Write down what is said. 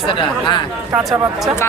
হ্যাঁ। কাঁচা বাচ্চা।